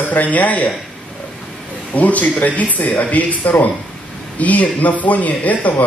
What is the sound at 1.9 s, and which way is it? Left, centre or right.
A man's voice, left.